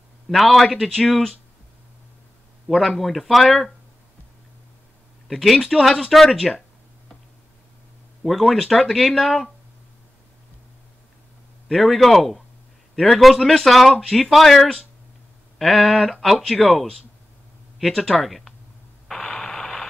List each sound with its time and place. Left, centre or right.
0.3 s speech: centre
2.7 s speech: right
3.0 s speech: centre
5.3 s speech: centre
8.2 s speech: centre
11.7 s speech: centre
19.2 s a sound: centre